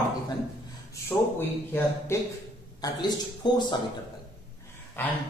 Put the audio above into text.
Given. So we here take at least 4 subinterval, and